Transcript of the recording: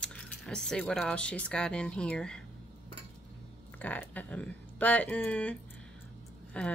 Let's see what all she's got in here. Got button.